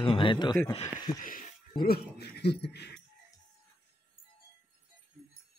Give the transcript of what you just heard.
मैं तो।